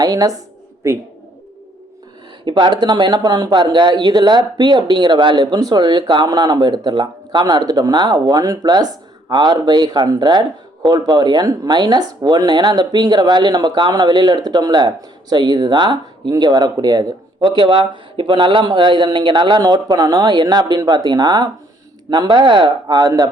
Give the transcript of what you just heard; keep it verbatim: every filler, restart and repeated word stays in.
Minus B. இப்போ அடுத்து நம்ம என்ன பண்ணணும் பாருங்க. இதில் பி அப்படிங்கிற value, principal value காமனாக நம்ம எடுத்துடலாம். காமனாக எடுத்துட்டோம்னா one plus R by hundred whole power n minus ஒன்று. ஏன்னா அந்த பிங்கிற வேல்யூ நம்ம காமனாக வெளியில் எடுத்துட்டோம்ல. ஸோ இதுதான் இங்கே வரக்கூடியது, ஓகேவா? இப்போ நல்லா அஹ், இதை நீங்கள் நல்லா நோட் பண்ணணும். என்ன அப்படின்னு பார்த்தீங்கன்னா, நம்ம அந்த.